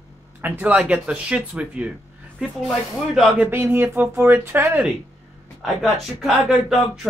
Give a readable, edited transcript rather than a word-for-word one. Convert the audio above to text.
Until I get the shits with you. People like Woo Dog have been here for eternity. I got Chicago Dog Truck.